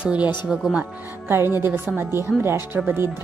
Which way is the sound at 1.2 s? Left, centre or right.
Right.